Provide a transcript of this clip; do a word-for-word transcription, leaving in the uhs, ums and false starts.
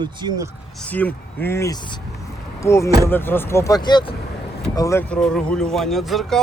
Повноцінних сім місць. Повний електросклопакет, електрорегулювання дзеркал.